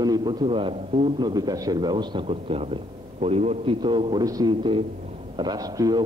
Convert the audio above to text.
প্রতিভার পূর্ণ বিকাশের ব্যবস্থা করতে হবে। পরিবর্তিত পরিস্থিতিতে রাষ্ট্রীয়।